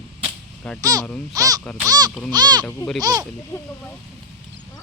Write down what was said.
काठी मारून साफ करता, करून गरी टाकू बरी पडतली.